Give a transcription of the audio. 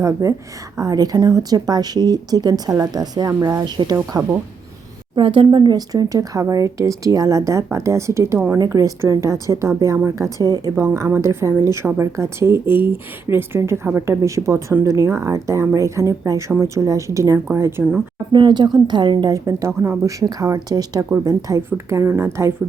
হবে। আর এখানে হচ্ছে পাশেই চিকেন সালাদ আছে, আমরা সেটাও খাবো। প্রাজানবান রেস্টুরেন্টের খাবারের টেস্টই আলাদা। পাতায়া সিটিতে অনেক রেস্টুরেন্ট আছে, তবে আমার কাছে এবং আমাদের ফ্যামিলি সবার কাছেই এই রেস্টুরেন্টের খাবারটা বেশি পছন্দনীয়। আর তাই আমরা এখানে প্রায় সময় চলে আসি ডিনার করার জন্য। আপনারা যখন থাইল্যান্ড আসবেন তখন অবশ্যই খাওয়ার চেষ্টা করবেন থাই ফুড, কেননা থাই ফুড।